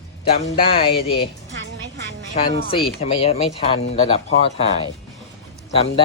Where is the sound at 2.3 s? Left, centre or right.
Left.